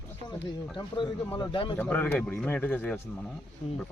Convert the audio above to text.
టెంపరీగా మళ్ళీ డ్యామేజ్. టెంపరీగా ఇప్పుడు ఇమీడియట్గా చేయాల్సింది మనం ఇప్పుడు.